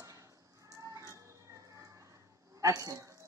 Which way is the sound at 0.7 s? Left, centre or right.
Right.